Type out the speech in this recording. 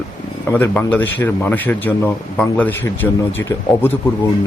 আমাদের বাংলাদেশের মানুষের জন্য, বাংলাদেশের জন্য যেটা অভূতপূর্ব উন্নয়ন।